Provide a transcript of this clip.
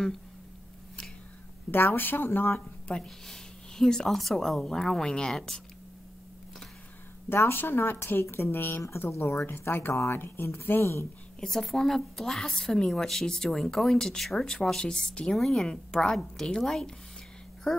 Thou shalt not, but he's also allowing it. Thou shalt not take the name of the Lord thy God in vain. It's a form of blasphemy what she's doing, going to church while she's stealing in broad daylight. Her